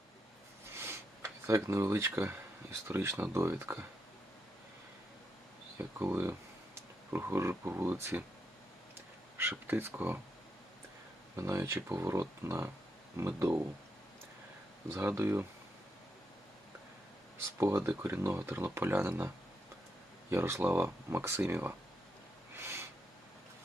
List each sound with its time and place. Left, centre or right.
0.8 s speech: right
6.7 s speech: right
9.4 s speech: right
11.3 s speech: right
14.8 s speech: right
17.6 s speech: right
20.3 s speech: right
22.5 s a sound: right